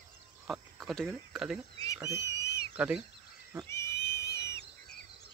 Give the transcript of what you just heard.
काटेगा नहीं, काटेगा काटेगा काटेगा। हाँ।